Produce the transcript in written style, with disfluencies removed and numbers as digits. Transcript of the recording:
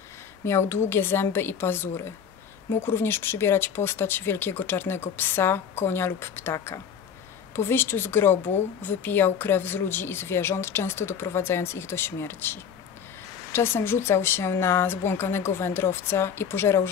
Miał długie zęby i pazury. Mógł również przybierać postać wielkiego czarnego psa, konia lub ptaka. Po wyjściu z grobu wypijał krew z ludzi i zwierząt, często doprowadzając ich do śmierci. Czasem rzucał się na zbłąkanego wędrowca i pożerał.